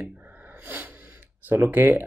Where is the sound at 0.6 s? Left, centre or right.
Right.